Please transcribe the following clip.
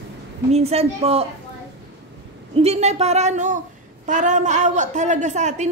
Minsan po, hindi na para ano, para maawa talaga sa atin.